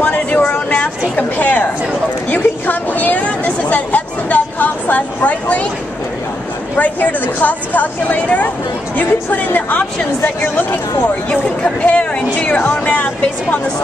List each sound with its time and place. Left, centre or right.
0.0 s a sound: left
6.8 s speech: left
9.7 s speech: left
11.8 s speech: left